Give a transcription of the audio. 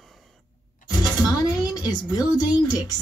My name is Willowdean Dixon.